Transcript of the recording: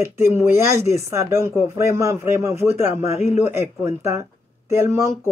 Témoignage de ça. Donc vraiment, vraiment, votre Amarilo est content, tellement.